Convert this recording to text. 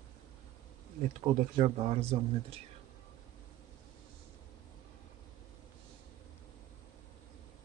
Letgo'dakiler de arıza mı nedir ya?